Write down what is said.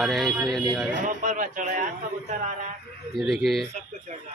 रहे हैं इसमें या नहीं आ रहे हैं। ये देखिए।